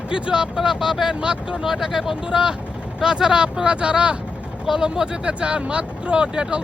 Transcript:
কিছু আপনারা পাবেন মাত্র 9 টাকায় বন্ধুরা। তাছাড়া আপনারা যারা কলম্বো যেতে চান মাত্র ডেটল।